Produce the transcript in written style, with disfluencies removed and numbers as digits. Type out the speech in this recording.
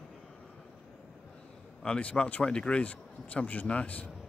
And it's about 20 degrees, temperature's nice.